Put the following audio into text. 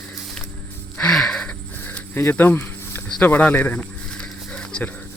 ఏం చేద్దాం, కష్టపడాలి ఏదైనా. చలో.